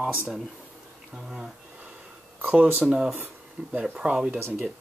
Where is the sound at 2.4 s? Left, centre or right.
Right.